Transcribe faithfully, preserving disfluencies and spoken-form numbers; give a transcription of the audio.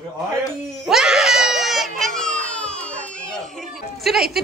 Wah, Kelly. Sudah itu.